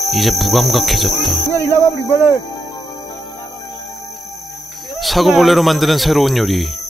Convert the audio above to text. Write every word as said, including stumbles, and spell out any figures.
이제 무감각해졌다. 사고벌레로 만드는 새로운 요리.